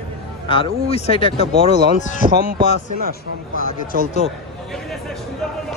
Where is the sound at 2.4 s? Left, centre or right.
Right.